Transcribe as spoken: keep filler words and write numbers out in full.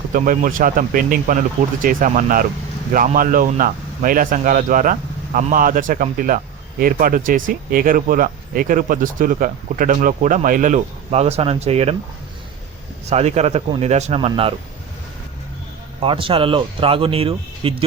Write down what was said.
తొంభై మూడు శాతం పెండింగ్ పనులు పూర్తి చేశామన్నారు. గ్రామాల్లో ఉన్న మహిళా సంఘాల ద్వారా అమ్మ ఆదర్శ కమిటీల ఏర్పాటు చేసి ఏకరూపుల ఏకరూప దుస్తులు క- కుట్టడంలో కూడా మహిళలు భాగస్వామ్యం చేయడం సాధికారతకు నిదర్శనమన్నారు. పాఠశాలలో త్రాగునీరు, విద్యుత్.